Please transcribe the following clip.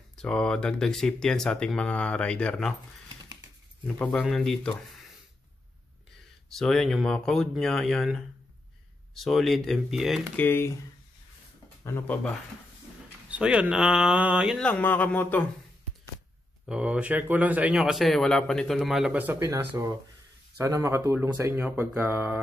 So, dagdag safety yan sa ating mga rider, no? Ano pa bang nandito? So, yan yung mga code niya. Yan. Solid, MPLK. Ano pa ba? So, yun. Yun lang mga kamoto. So, share ko lang sa inyo kasi wala pa nito lumalabas sa Pinas. So, sana makatulong sa inyo pagka